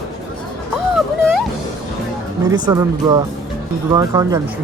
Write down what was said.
Aa, bu ne? Melisa'nın dudağı. Dudağına kan gelmiş.